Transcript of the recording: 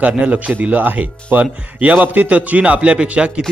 सरकारने लक्ष दिलं आहे. पण या बाबतीत चीन आपल्यापेक्षा किती